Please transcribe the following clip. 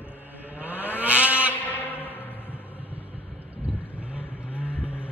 (no speech)